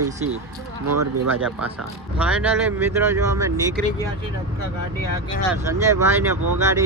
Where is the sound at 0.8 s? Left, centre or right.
Right.